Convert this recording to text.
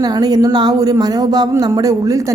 ആണ് എന്നുള്ള ആ ഒരു മനോഭാവം നമ്മുടെ ഉള്ളിൽ തന്നെ.